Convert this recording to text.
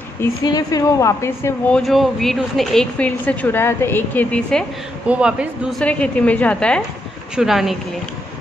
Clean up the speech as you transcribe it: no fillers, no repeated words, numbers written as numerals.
इसीलिए फिर वो वापस से वो जो वीट उसने एक फील्ड से चुराया था, एक खेती से, वो वापस दूसरे खेती में जाता है चुराने के लिए।